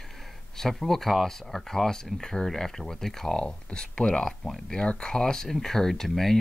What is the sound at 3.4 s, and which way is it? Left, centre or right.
Speech, left.